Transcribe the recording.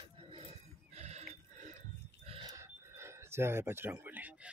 Jai Bajrangbali.